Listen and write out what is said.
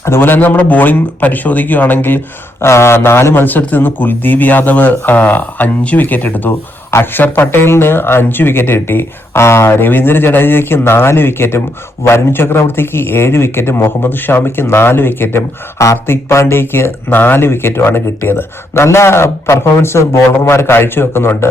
അതുപോലെ തന്നെ നമ്മുടെ ബോളിംഗ് പരിശോധിക്കുകയാണെങ്കിൽ 4 മത്സരത്തിൽ നിന്ന് കുൽദീപ് യാദവ് 5 വിക്കറ്റ് എടുത്തു. അക്ഷർ പട്ടേലിന് 5 വിക്കറ്റ് കിട്ടി. രവീന്ദ്ര ജഡേജയ്ക്ക് 4 വിക്കറ്റും വരുൺ ചക്രവർത്തിക്ക് 7 വിക്കറ്റും മുഹമ്മദ് ഷാമിക്ക് 4 വിക്കറ്റും ഹാർദിക് പാണ്ഡ്യയ്ക്ക് 4 വിക്കറ്റുമാണ് കിട്ടിയത്. നല്ല പെർഫോമൻസ് ബോളർമാർ കാഴ്ചവെക്കുന്നുണ്ട്.